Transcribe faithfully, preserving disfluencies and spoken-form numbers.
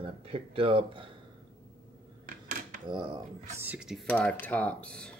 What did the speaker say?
And I picked up um, sixty-five Topps.